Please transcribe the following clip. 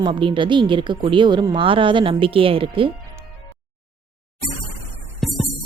அப்படின்றது இங்கே இருக்கக்கூடிய ஒரு மாறாத நம்பிக்கையாக இருக்குது.